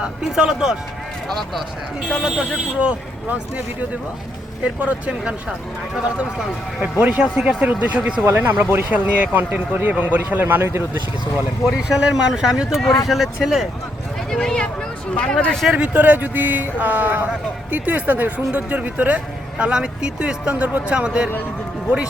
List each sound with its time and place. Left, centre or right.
0.0 s speech: centre
2.0 s speech: centre
2.7 s speech: centre
4.6 s speech: centre
7.0 s speech: centre
8.2 s speech: right
8.9 s speech: right
10.6 s speech: right
11.8 s speech: centre
14.3 s speech: centre
15.7 s speech: right